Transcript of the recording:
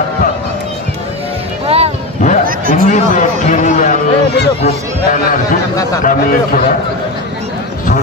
Ya, ini bek kiri yang cukup energik kami kira.